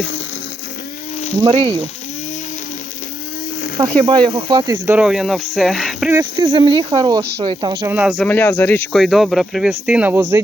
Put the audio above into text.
В мрію. А хіба його хватить здоров'я на все? Привезти землі хорошої, там вже в нас земля за річкою добра, привезти, навозити.